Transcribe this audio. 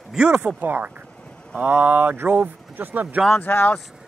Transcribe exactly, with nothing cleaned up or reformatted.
Beautiful park. Uh, drove, just left John's house.